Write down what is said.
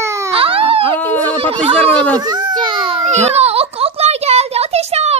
Aa, patlayıcılar var orada. Eyvah, oklar geldi. Ateşler.